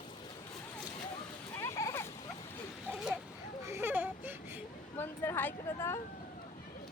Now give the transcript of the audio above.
বন্ধুদের হাই করে দাও।